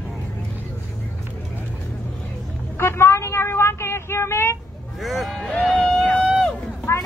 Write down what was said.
Good morning, everyone. Can you hear me? Yeah. My